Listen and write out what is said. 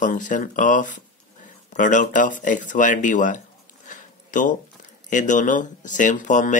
Function of product of x y dy. तो ये दोनों सेम फॉर्म में।